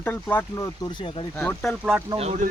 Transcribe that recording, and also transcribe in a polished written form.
Total plot ತೋರಿಸಿ ಆ ಕಡೆ. ಟೋಟಲ್ ಪ್ಲಾಟ್ ನಾವು ನೋಡಿ.